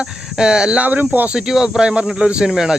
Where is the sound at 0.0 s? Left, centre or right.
Centre.